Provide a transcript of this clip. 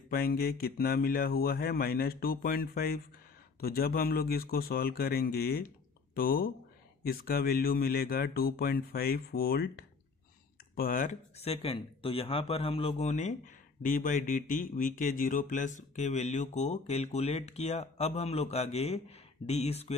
पाएंगे कितना मिला हुआ है, -2.5। तो जब हम लोग इसको सॉल्व करेंगे तो इसका वैल्यू मिलेगा 2.5 वोल्ट पर सेकंड। तो यहाँ पर हम लोगों ने d by dt VK0 plus के वैल्यू को कैलकुलेट किया। अब हम लोग आगे d square।